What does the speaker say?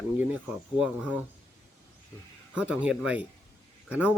อยู่ในครอบครัวของเฮา เฮาต้องเฮ็ดไว้ คันเฮา